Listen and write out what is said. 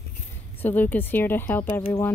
So Luke is here to help everyone.